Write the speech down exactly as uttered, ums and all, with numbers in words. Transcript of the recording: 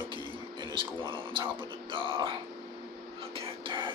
And it's going on top of the die. Look at that.